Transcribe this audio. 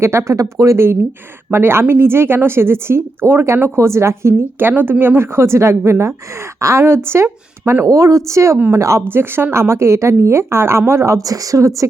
Get up TET up করে দেইনি, মানে আমি নিজেই কেন সেজেছি, ওর কেন খোঁজ রাখিনি, কেন তুমি আমার খোঁজ রাখবে না। আর হচ্ছে মানে ওর হচ্ছে মানে অবজেকশন আমাকে এটা নিয়ে, আর আমার অবজেকশন হচ্ছে।